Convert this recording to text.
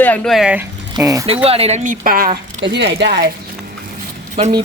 รื่องด้วยไง นึกว่าในนั้นมีปลาแต่ที่ไหนได้ มันมี